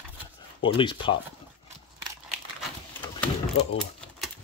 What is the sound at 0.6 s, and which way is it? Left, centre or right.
Speech, centre.